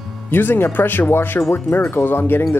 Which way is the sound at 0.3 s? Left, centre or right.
Left.